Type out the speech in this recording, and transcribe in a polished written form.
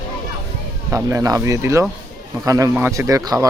সামনে নামিয়ে দিল। ওখানে মাছেদের খাবার।